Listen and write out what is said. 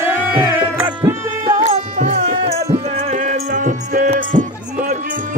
रख दिया मैं लैला पे मजनू।